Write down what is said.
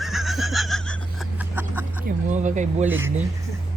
કે હું હવે કઈ બોલી જ નહીં.